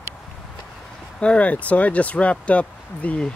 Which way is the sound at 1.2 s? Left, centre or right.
Left.